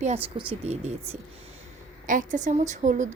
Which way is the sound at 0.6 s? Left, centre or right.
Right.